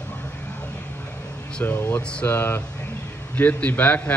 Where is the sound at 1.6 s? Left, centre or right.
Left.